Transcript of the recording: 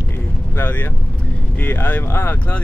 Y Claudia. Y además, Claudia.